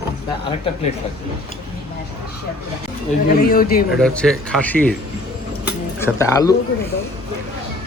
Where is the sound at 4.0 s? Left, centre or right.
Centre.